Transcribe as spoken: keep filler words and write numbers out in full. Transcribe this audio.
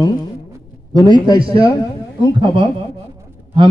Kwnwi kaisa wngkha ba.